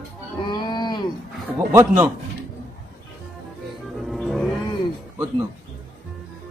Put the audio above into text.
Votre nom? Votre nom?